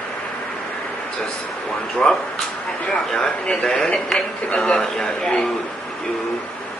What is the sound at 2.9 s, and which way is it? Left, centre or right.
A man's voice, centre.